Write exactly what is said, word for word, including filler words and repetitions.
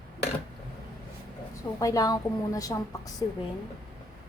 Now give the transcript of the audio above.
So, kailangan ko muna siyang paksiwin.